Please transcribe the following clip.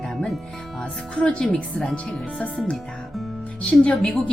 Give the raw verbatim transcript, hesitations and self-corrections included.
사람은 어, 스크루지 믹스란 책을 썼습니다. 심지어 미국.